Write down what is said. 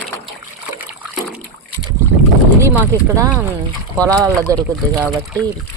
ఇది మాకు ఇక్కడ పొలాలలో దొరుకుద్ది కాబట్టి.